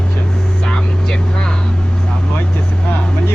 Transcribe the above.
375 375มัน